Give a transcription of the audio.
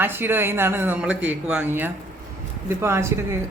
ആശിയുടെ കയ്യിൽ നിന്നാണ് നമ്മൾ കേക്ക് വാങ്ങിയ. ഇതിപ്പോൾ ആശിയുടെ.